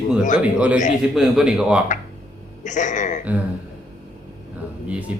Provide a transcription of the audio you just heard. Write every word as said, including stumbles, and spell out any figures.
มื้อตัวนี้โอ้เหลือยี่สิบมื้อตัวนี้ก็ออก เออ ยี่สิบ